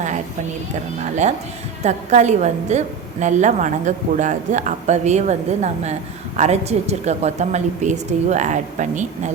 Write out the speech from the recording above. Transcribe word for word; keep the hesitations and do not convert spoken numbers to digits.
Add பண்ணியிருக்கிறதுனால தக்காளி வந்து நல்லா வணங்கக்கூடாது. அப்போவே வந்து நம்ம அரைச்சி வச்சுருக்க கொத்தமல்லி பேஸ்ட்டையும் ஆட் பண்ணி நல்லா.